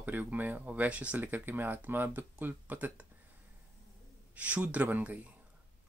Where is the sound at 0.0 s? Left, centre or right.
Right.